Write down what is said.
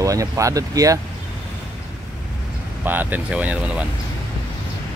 Sewanya padat ya. Paten sewanya teman-teman.